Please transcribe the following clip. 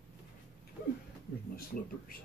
Where's my slippers?